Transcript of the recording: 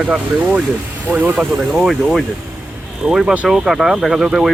কাটছে, ওই যে ওই পাশে দেখেন, ওই যে ওই যে ওই পাশেও কাটা দেখা যাচ্ছে। ওই।